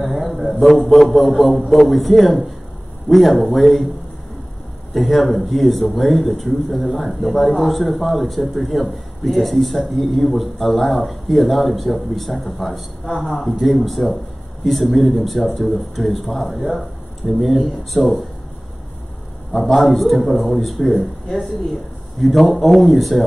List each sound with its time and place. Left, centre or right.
0.0 s a sound: centre
0.5 s speech: centre
4.9 s speech: centre
17.2 s speech: right
17.6 s speech: centre
19.7 s speech: centre